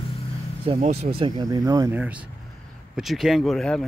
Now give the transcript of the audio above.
Is that most of us ain't going to be millionaires, but you can go to heaven.